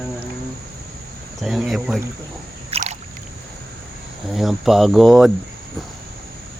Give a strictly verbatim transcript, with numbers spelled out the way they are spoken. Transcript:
Sayang effort. Sayang ang pagod.